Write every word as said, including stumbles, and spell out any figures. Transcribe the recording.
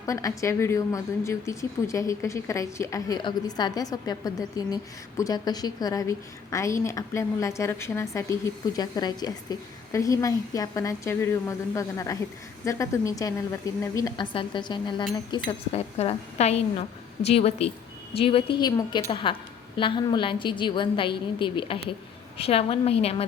आपण आजच्या व्हिडिओमधून जिवतीची पूजा ही कशी करायची आहे, अगदी साध्या सोप्या पद्धतीने पूजा कशी करावी, आईने आपल्या मुलाच्या रक्षणासाठी ही पूजा करायची असते, तर ही माहिती आपण आजच्या व्हिडिओमधून बघणार आहेत. जर का तुम्ही चॅनलवरती नवीन असाल तर चॅनलला नक्की सबस्क्राईब करा. ताईंनो, जिवती जिवती ही मुख्यतः लहान मुलांची जीवनदायिनी देवी आहे. श्रावण महिन्यामध्ये.